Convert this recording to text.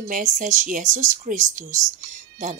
Mesej Yesus Kristus dan.